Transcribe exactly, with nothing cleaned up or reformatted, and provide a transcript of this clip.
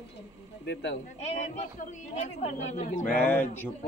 देता हूँ। मैं झुक।